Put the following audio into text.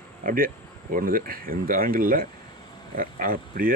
அப்படியே ஒன்று இந்த ஆங்கிளில் அப்படியே.